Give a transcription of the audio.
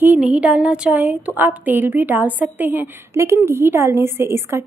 घी नहीं डालना चाहे तो आप तेल भी डाल सकते हैं, लेकिन घी डालने से इसका